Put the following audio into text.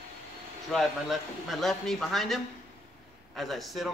Drive my left knee behind him as I sit on.